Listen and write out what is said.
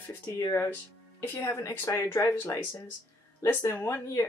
50 euros. If you have an expired driver's license, less than 1 year.